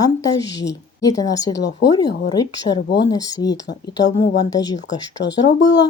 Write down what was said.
Вантажі. Діти, на світлофорі горить червоне світло, і тому вантажівка що зробила?